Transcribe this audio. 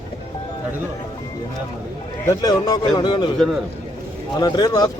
గట్లే ఉన్న ఒకరిని అడగండి. మన ట్రైన్ రాసుకో.